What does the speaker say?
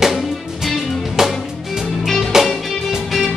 (no speech)